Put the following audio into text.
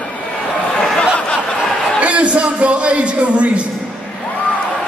Here's a song called Age of Reason.